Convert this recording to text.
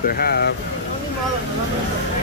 They have.